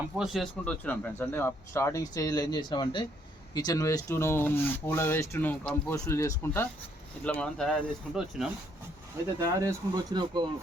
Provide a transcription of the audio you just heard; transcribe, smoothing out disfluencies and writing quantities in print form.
Compost చేసుకుంటూ వచ్చినాం friends. అంటే స్టార్టింగ్ స్టేజ్లో ఏం చేసినామంటే కిచెన్ వేస్టును, పూల వేస్టును కంపోస్టులు చేసుకుంటా ఇట్లా మనం తయారు చేసుకుంటూ వచ్చినాం. అయితే తయారు చేసుకుంటూ వచ్చిన ఒక